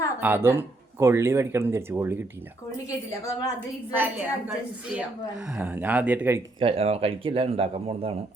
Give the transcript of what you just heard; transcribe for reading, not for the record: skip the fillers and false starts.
അതും കൊള്ളി മേടിക്കണം എന്ന് വിചാരിച്ചു, കൊള്ളി കിട്ടിയില്ല. കൊള്ളി കേട്ടില്ല. അപ്പൊ നമ്മൾ അത് ഇത് അഡ്ജസ്റ്റ് ചെയ്യാൻ പോവാണ്. ഞാൻ ആദ്യമായിട്ട് കഴിക്കില്ല, ഉണ്ടാക്കാൻ പോണതാണ്.